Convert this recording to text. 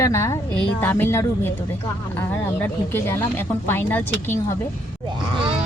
না, এই তামিলনাড়ুর ভেতরে। আর আমরা ঢুকে গেলাম, এখন ফাইনাল চেকিং হবে।